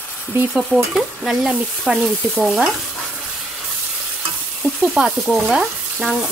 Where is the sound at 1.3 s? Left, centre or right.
Centre.